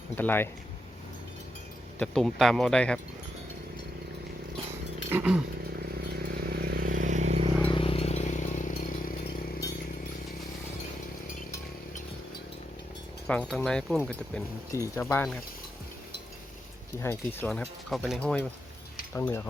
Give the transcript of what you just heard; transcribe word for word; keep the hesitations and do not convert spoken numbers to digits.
อันตราย จะตุ่มตามเอาได้ครับ ฝั่งทางในพุ่นก็จะเป็นที่เจ้าบ้านครับ ที่ให้ที่สวนครับ เข้าไปในห้วยทางเหนือ